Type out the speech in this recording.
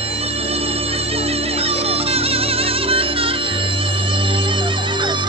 (no speech)